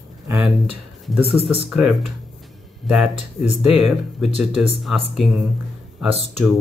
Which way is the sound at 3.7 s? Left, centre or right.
Centre.